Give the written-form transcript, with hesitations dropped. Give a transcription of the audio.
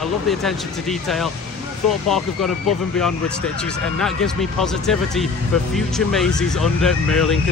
I love the attention to detail. Thorpe Park have gone above and beyond with Stitches, and that gives me positivity for future mazes under Merlin.